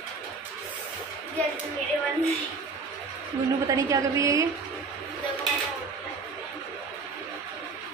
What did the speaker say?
जैसे मेरे बन गुन्नू पता नहीं क्या कर रही है ये।